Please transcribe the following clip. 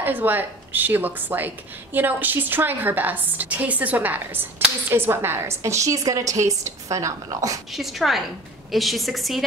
Is what she looks like. You know, she's trying her best. Taste is what matters. Taste is what matters. And she's gonna taste phenomenal. She's trying. Is she succeeding?